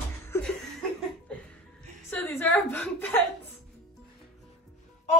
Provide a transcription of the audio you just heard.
So these are our bunk beds. Oh.